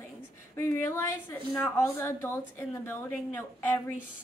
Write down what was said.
We realize that not all the adults in the building know every